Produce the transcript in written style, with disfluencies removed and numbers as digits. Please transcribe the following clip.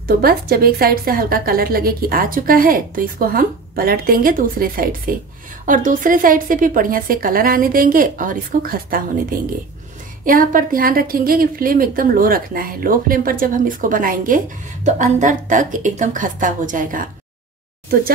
तो बस जब एक साइड से हल्का कलर लगे कि आ चुका है तो इसको हम पलट देंगे दूसरे साइड से, और दूसरे साइड से भी बढ़िया से कलर आने देंगे और इसको खस्ता होने देंगे। यहाँ पर ध्यान रखेंगे कि फ्लेम एकदम लो रखना है। लो फ्लेम पर जब हम इसको बनाएंगे तो अंदर तक एकदम खस्ता हो जाएगा। तो जब